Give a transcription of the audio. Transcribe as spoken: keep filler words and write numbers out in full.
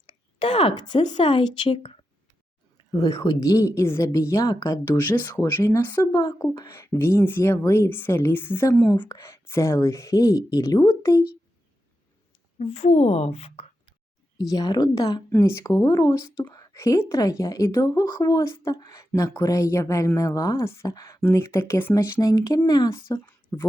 Так, це зайчик. Лиходій із забіяка дуже схожий на собаку. Він з'явився, ліс замовк. Це лихий і лютий вовк. Я руда, низького росту, хитра я і довгохвоста. На курей я вельми ласа, в них таке смачненьке м'ясо.